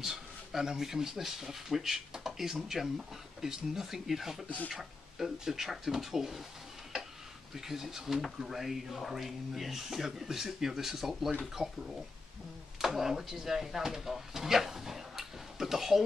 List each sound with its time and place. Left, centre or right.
0.0 s speech: centre
7.5 s speech: centre